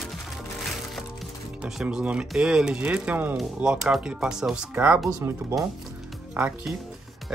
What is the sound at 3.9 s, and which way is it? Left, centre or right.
Speech, centre.